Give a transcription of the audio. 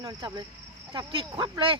นนท์จับเลย จับจิกควับเลย